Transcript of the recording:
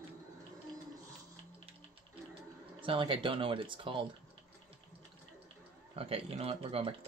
It's not like I don't know what it's called. Okay, you know what? We're going back to